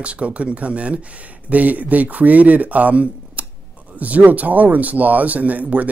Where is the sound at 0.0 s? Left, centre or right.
Right.